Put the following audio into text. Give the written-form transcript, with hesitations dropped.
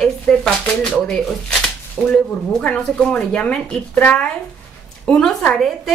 Este papel o de hule burbuja, no sé cómo le llamen, y trae unos aretes.